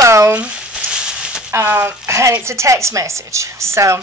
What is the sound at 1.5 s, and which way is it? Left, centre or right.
A woman's voice, right.